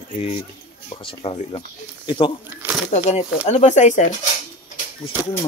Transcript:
Eh, baka sakali lang. Ito? Ito, ganito. Ano ba size, sir? Gusto ko yung